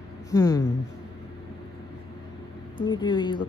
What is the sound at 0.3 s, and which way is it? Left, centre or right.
Speech, centre.